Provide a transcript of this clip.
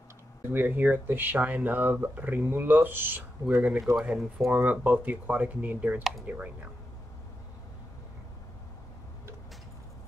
We are here at the Shrine of Remulos. We're going to go ahead and form up both the aquatic and the endurance pendant right now.